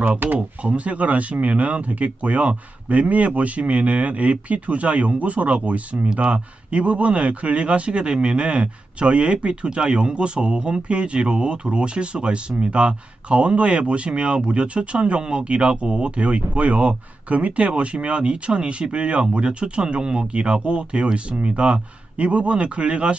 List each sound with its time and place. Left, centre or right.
0.7 s a man's voice: right